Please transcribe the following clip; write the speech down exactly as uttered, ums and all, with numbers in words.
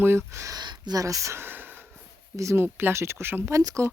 Зараз візьму пляшечку шампанського.